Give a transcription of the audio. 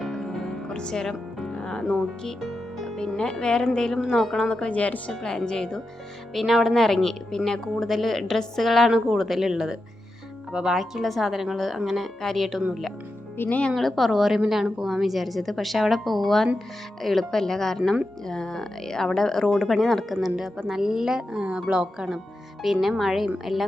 കുറച്ച് നേരം നോക്കി. പിന്നെ വേറെ എന്തെങ്കിലും നോക്കണമെന്നൊക്കെ വിചാരിച്ച് പ്ലാൻ ചെയ്തു. പിന്നെ അവിടെ നിന്ന് ഇറങ്ങി. പിന്നെ കൂടുതൽ ഡ്രസ്സുകളാണ് കൂടുതലുള്ളത്. അപ്പോൾ ബാക്കിയുള്ള സാധനങ്ങൾ അങ്ങനെ കാര്യമായിട്ടൊന്നുമില്ല. പിന്നെ ഞങ്ങൾ പൊറവോറിമിലാണ് പോകാൻ വിചാരിച്ചത്. പക്ഷേ അവിടെ പോകാൻ എളുപ്പമല്ല. കാരണം അവിടെ റോഡ് പണി നടക്കുന്നുണ്ട്. അപ്പോൾ നല്ല ബ്ലോക്കാണ്. പിന്നെ മഴയും എല്ലാം.